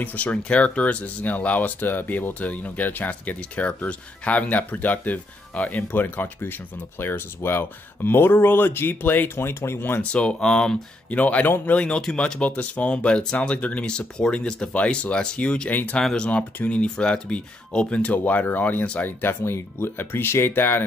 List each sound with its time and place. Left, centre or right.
0.0 s speech: left
10.1 s speech: centre
11.1 s speech: left
15.7 s speech: left
16.0 s speech: centre
16.5 s speech: left
19.0 s speech: left